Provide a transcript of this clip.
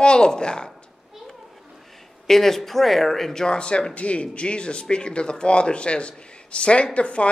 All of that. In his prayer in John 17, Jesus speaking to the Father says, "Sanctify